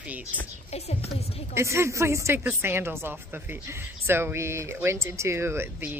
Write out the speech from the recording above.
Feet. It said, please take off. It said, please take the sandals off the feet. So we went into the